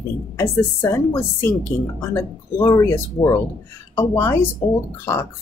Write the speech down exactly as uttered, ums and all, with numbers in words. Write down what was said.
As the sun was sinking on a glorious world, a wise old cock.